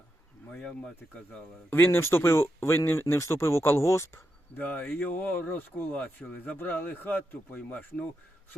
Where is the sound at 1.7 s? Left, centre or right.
Left.